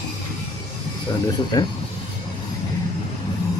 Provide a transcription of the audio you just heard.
So this is the.